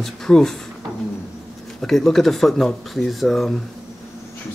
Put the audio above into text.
Proof. Okay, look at the footnote, please.